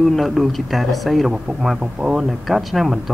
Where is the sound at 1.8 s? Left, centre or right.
Centre.